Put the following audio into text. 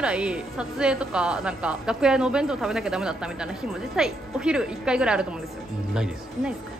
らい撮影とかなんか楽屋のお弁当食べなきゃダメだったみたいな日も絶対お昼1回ぐらいあると思うんですよ。ないです。ないですか？